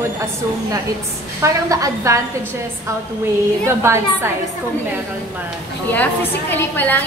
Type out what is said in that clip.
Would assume na it's parang the advantages outweigh the bad side kung meron man. Yeah, physically pa lang.